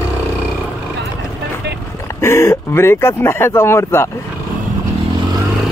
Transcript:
ब्रेकच नाही समोरचा.